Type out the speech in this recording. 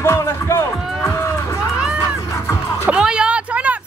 Come on, let's go. Come on, y'all. Turn up.